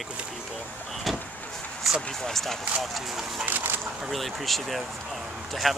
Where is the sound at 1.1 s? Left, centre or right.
Centre.